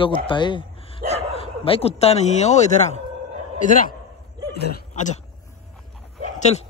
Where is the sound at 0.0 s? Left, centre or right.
Centre.